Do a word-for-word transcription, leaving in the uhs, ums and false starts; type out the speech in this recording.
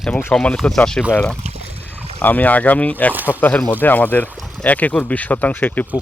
এবং সম্মানিত চাষি ভাইয়েরা, আমি আগামী এক সপ্তাহের মধ্যে আমাদের এক একর বিশ শতাংশ একটি।